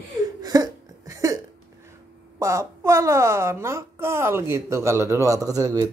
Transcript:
Papa lah nakal gitu. Kalau dulu waktu kecil gue.